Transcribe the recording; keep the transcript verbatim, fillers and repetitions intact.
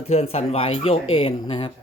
เทือนสั่นไหวโยกเอ็นนะครับ